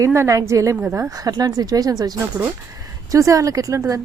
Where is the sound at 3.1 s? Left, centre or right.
Right.